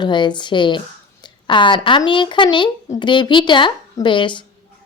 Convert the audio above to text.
হয়েছে। আর আমি এখানে গ্রেভিটা বেশ